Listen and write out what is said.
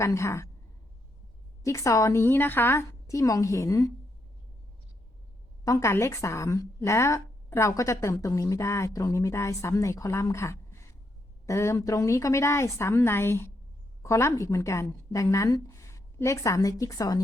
กันค่ะ จิ๊กซอว์นี้นะคะที่มองเห็น ต้องการเลข 3 และเราก็จะเติมตรงนี้ไม่ได้ ตรงนี้ไม่ได้ซ้ำในคอลัมน์ค่ะ เติมตรงนี้ก็ไม่ได้ซ้ำในคอลัมน์อีกเหมือนกัน ดังนั้นเลข 3 ในจิ๊กซอว์